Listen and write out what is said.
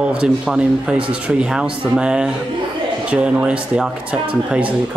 Involved in planning Paisley's Treehouse, the mayor, the journalist, the architect and Paisley.